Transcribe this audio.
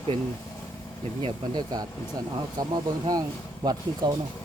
เป็น เงียบๆบรรยากาศเป็นสั้นเอากลับมาเบิ่งทางวัดคือเก่าเนาะ